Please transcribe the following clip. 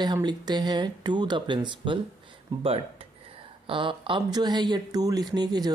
हम लिखते हैं to the principal, but अब जो है ये टू लिखने की।